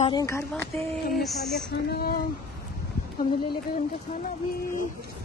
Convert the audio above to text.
आ रहे हैं घर वापस। हमने खा लिया खाना, हमने ले लिया उनका खाना भी।